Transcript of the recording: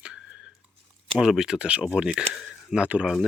Może być to też obornik naturalny.